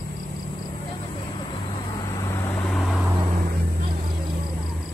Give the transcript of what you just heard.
(no speech)